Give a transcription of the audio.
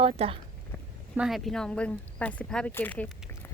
จ้ะ มาให้พี่น้องเบิ่ง ไปสิพาไปเก็บเห็ด